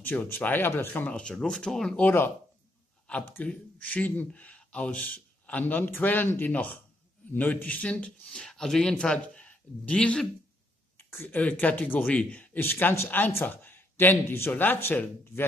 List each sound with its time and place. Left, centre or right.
0.2 s speech: left
1.3 s speech: centre
2.0 s a man's voice: left
3.4 s speech: left
11.0 s a sound: left
11.2 s speech: left
12.5 s a man's voice: left